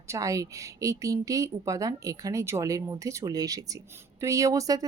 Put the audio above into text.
চায়ের এই তিনটেই উপাদান এখানে জলের মধ্যে চলে এসেছে। তো এই অবস্থাতে।